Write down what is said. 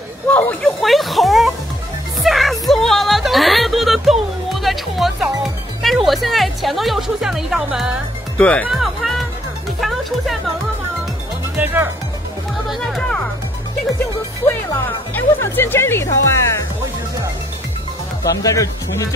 哇！我一回头，吓死我了，都这么多的动物在冲我走。但是我现在前头又出现了一道门。对。老潘，老潘，你前头出现门了吗？我门在这儿。我的门在这儿，这个镜子碎了。哎，我想进这里头哎。我已经进来了。咱们在这儿重新。